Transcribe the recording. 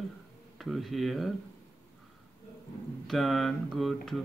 to here, then go to